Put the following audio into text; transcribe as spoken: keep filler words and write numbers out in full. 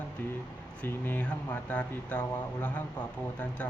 นติสีเนหังมาตาปิตาวาอุลหังปะโพตัญจ